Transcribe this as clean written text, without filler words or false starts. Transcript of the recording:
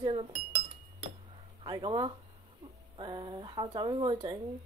先啦，係咁啦。下集應該整。